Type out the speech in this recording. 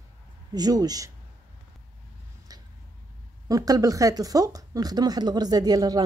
جوج، ونقلب الخيط الفوق ونخدم واحد الغرزه ديال.